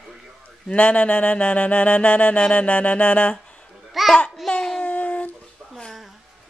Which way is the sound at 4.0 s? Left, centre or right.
Centre.